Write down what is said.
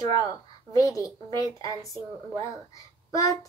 draw, read and sing well. But